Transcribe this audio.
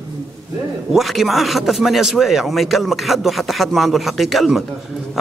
واحكي معاه حتى 8 سوايع وما يكلمك حد، وحتى حد ما عنده الحق يكلمك.